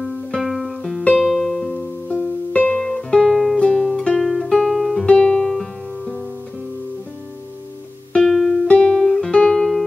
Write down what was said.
(no speech)